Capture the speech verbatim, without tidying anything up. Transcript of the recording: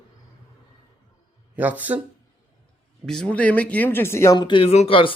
Yatsın. Biz burada yemek yemeyeceksek yani bu televizyonun karşısında.